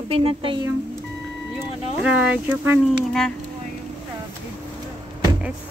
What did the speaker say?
Pinatay yung Yung ano? Radyo kanina. It's